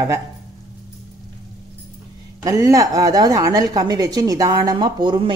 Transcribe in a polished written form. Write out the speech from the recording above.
ரவை நல்லா, அதாவது அனல் கம்மி வச்சு நிதானமாக பொறுமை.